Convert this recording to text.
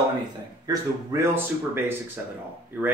Anything. Here's the real super basics of it all. You ready?